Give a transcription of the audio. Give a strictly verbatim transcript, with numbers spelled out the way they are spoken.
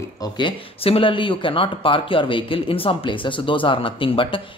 Okay. Similarly, you cannot park your vehicle in some places. Those are nothing but